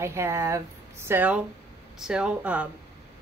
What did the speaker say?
I have cell.